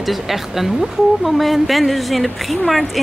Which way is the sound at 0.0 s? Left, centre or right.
Centre.